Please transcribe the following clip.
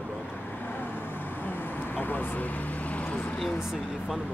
Lwakho akwazeki because i-ANC ifana.